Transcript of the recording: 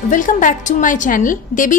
Welcome back to my channel Debi.